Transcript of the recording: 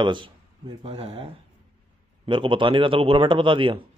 बस मेरे पास आया है। मेरे को बता नहीं रहा, तेरे को पूरा मैटर बता दिया।